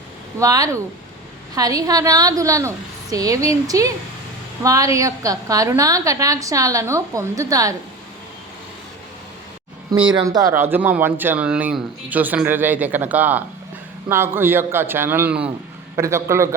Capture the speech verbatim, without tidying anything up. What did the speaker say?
వారు హరిహరాదులను సేవించి వారి యొక్క కరుణా కటాక్షాలను పొందుతారు. మీరంతా రాజమ్మ వన్ ఛానల్ని చూస్తున్నట్లయితే కనుక నాకు ఈ యొక్క ఛానల్ను ప్రతి ఒక్కరు.